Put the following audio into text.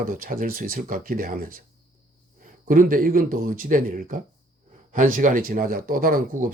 찾을 수 있을까 기대하면서. 그런데 이건 또 어찌된 일일까? 한 시간이 지나자 또 다른 구급.